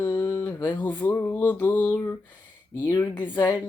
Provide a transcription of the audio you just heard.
ve huzurludur. Bir güzel.